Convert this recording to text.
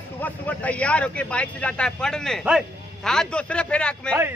सुबह सुबह तैयार होके बाइक से जाता है पढ़ने, हाथ दूसरे फिराक में।